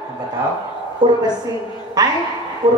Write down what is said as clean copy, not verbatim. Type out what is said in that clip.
बताओ। उर्वशी। आए?